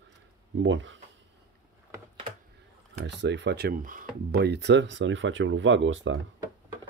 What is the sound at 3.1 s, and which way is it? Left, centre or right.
Speech, right.